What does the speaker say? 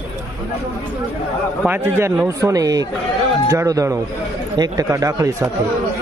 5901, જાડો દાણો, 1% ડાખળી સાથે.